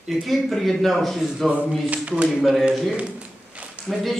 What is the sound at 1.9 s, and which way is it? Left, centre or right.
Speech, right.